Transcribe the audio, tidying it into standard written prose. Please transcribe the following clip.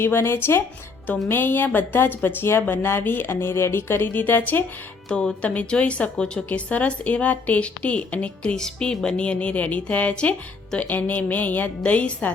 બને છે. તો મેં અહીંયા બધા જ ભજીયા બનાવી અને રેડી કરી દીધા છે. તો તમે જોઈ શકો છો કે સરસ એવા ટેસ્ટી અને ક્રિસ્પી બની અને રેડી થયા છે. તો એને મેં અહીંયા દહીં સાથે.